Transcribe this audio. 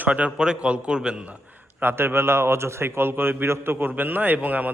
6টার পরে কল করবেন না, রাতের বেলা অযথাই কল করে বিরক্ত করবেন না। এবং আমাদের।